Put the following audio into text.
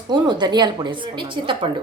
Spoon ధనియాల పొడి వేసుకోండి. చింతపండు.